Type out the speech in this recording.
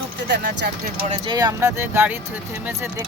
ঢুকতে দেয় না 4টে পরে। যেই আমরা যে গাড়ি থেমেছে।